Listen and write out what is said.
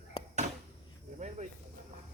Main, Boy.